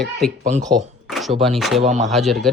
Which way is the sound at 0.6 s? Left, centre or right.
Centre.